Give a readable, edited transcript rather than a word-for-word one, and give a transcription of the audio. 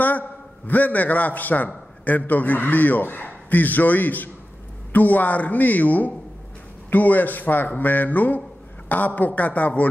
Δεν εγράφησαν εν το βιβλίο της ζωής του αρνίου, του εσφαγμένου από καταβολή.